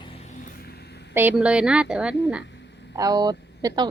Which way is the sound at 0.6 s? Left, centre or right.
Left.